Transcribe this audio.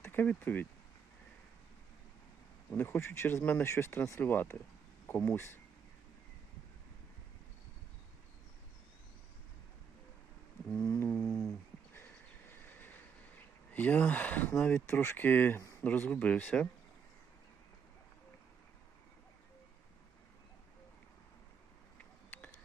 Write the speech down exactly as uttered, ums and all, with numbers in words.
Така відповідь. Вони хочуть через мене щось транслювати комусь. Ну, я навіть трошки розгубився.